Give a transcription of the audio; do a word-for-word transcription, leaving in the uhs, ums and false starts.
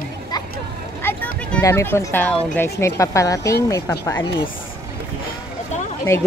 Ang dami pong tao, guys. May paparating, may papaalis. May